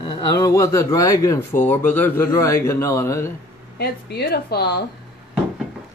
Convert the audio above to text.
I don't know what the dragon's for, but there's a dragon on it. It's beautiful.